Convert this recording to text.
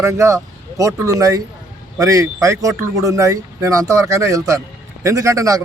పరంగా కోర్టులు ఉన్నాయి, మరి పై కోర్టులు కూడా ఉన్నాయి. నేను అంతవరకైనా వెళ్తాను, ఎందుకంటే నాకు.